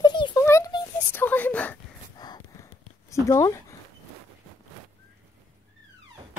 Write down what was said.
Did he find me this time? Is he gone?